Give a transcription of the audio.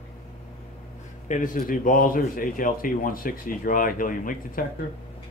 Okay, this is the Balzers HLT 160 dry helium leak detector.